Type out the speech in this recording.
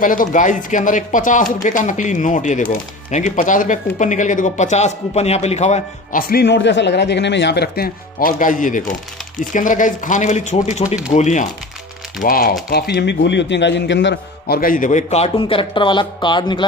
पहले तो गाइस इसके अंदर एक 50 रुपए का नकली नोट, ये देखो यानी कि 50 रुपए कूपन निकल के देखो 50 कूपन यहाँ पे लिखा हुआ है, असली नोट जैसा लग रहा है देखने में, यहाँ पे रखते हैं। और गाइस ये देखो इसके अंदर गाइस खाने वाली छोटी छोटी गोलियां, वाह काफी यम्मी गोली होती है गाइस इनके अंदर। और गाइस देखो एक कार्टून कैरेक्टर वाला कार्ड निकला।